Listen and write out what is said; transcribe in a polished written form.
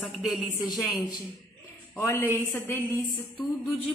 Só que delícia, gente. Olha isso, é delícia, tudo de